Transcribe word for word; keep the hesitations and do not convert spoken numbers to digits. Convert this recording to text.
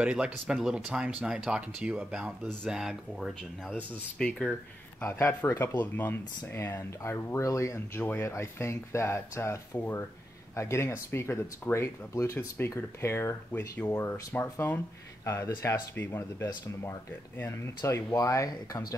But I'd like to spend a little time tonight talking to you about the Zagg Origin. Now, this is a speaker I've had for a couple of months, and I really enjoy it. I think that uh, for uh, getting a speaker that's great, a Bluetooth speaker to pair with your smartphone, uh, this has to be one of the best on the market. And I'm gonna tell you why. It comes down